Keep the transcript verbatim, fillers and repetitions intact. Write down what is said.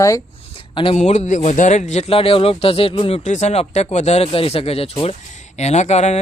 થાય અને મૂળ વધારે જેટલા ડેવલપ થશે એટલું ન્યુટ્રિશન અપટેક વધારે કરી શકે છે છોડ. એના કારણે.